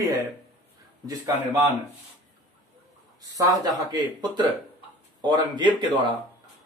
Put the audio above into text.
है जिसका निर्माण शाहजहां के पुत्र औरंगजेब के द्वारा।